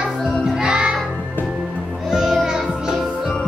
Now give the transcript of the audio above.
С утра выросли.